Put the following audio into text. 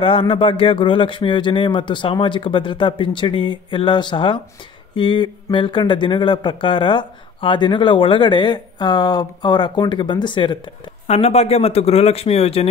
ಅನ್ನಭಾಗ್ಯ, ಗೃಹಲಕ್ಷ್ಮಿ ಯೋಜನೆ ಮತ್ತು ಸಾಮಾಜಿಕ ಭದ್ರತಾ ಪಿಂಚಣಿ ಎಲ್ಲ ಸಹ ಈ ಮೇಲ್ಕಂಡ ದಿನಗಳ ಪ್ರಕಾರ ಆ ದಿನಗಳ ಒಳಗಡೆ ಅವರ ಅಕೌಂಟ್ಗೆ ಬಂದು ಸೇರುತ್ತೆ. ಅನ್ನಭಾಗ್ಯ ಮತ್ತು ಗೃಹಲಕ್ಷ್ಮಿ ಯೋಜನೆ.